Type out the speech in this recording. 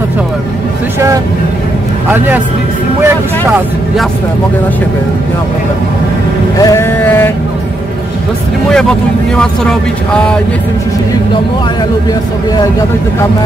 Zacząłem. W sensie, ale nie, streamuję jakiś czas. Jasne, mogę na siebie, nie ma problemu. No streamuję, bo tu nie ma co robić, a nie chcę mi się siedzieć w domu, a ja lubię sobie gadać do kamery.